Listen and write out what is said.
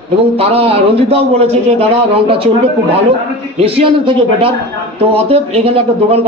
এবং তারা রঞ্জিতদাও বলেছে যে দাদা রংটা চলবে খুব ভালো, এশিয়ানের থেকে বেটার। তো অতএব এখানে একটা দোকান।